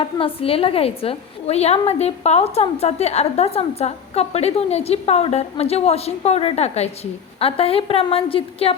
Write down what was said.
नसलेलं घ्यायचं व यामध्ये पाव चमचा ते अर्धा चमचा कपडे धुण्याची पावडर म्हणजे वॉशिंग पावडर टाकायची. आता हे प्रमाण जितके.